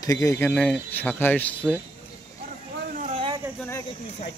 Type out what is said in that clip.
থেকে এখানে শাখা এসছে।